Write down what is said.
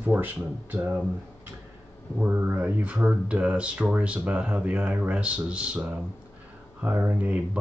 Enforcement. Where you've heard stories about how the IRS is hiring a